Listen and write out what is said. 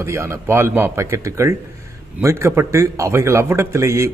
பால்மா பாக்கெட்டுகள் மீட்கப்பட்டு அவைகள் அவ்விடத்திலேயே.